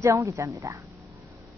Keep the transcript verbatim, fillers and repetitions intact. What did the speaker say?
이정우 기자입니다.